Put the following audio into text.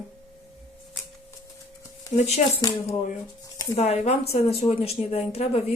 Нечесною грою. Да, і вам це на сьогоднішній день треба.